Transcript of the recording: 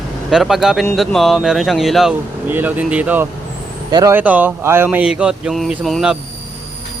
Pero pag pinindot mo, meron siyang ilaw. May ilaw din dito. Pero ito, ayaw maikot yung mismong knob.